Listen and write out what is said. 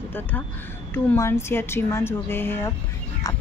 होता था। 2 मंथ्स या 3 मंथ्स हो गए हैं अब।